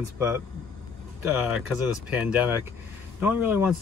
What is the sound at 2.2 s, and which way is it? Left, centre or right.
Speech, centre.